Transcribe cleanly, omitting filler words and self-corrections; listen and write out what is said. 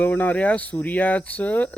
उगवणाऱ्या सूर्याचं.